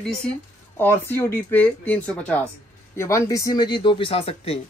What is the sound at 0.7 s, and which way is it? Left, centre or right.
Speech, centre.